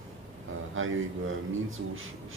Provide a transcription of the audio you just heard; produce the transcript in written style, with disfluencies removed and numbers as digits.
还有一个民族。